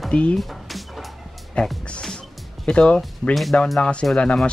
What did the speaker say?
T, X. Ito, bring it down lang kasi wala naman.